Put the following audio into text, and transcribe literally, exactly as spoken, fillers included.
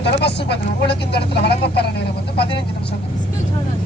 பஸ்ஸுக்கு வந்து உங்களுக்கு இந்த இடத்துல வழங்கப்படுற நேரம் வந்து பதினஞ்சு நிமிஷம்.